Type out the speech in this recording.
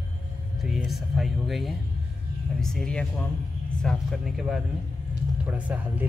तो ये सफाई हो गई है। अब इस एरिया को हम साफ़ करने के बाद में थोड़ा सा हल्दी।